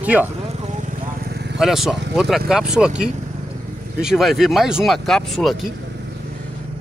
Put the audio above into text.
Aqui, ó. Olha só, outra cápsula aqui. A gente vai ver mais uma cápsula aqui.